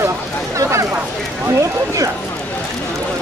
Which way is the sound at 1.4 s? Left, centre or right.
Right.